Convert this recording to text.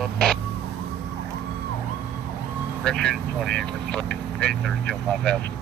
Richard 28 with 3, 830 5.